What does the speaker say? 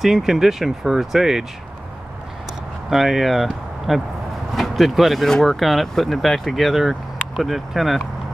Condition for its age. I did quite a bit of work on it, putting it back together, putting it kind of